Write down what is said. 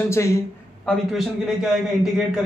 चाहिए। अब इक्वेशन के लिए क्या आएगा, इंटीग्रेट करेंगे।